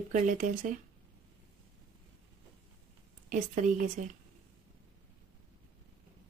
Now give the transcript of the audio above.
कर लेते हैं इसे इस तरीके से।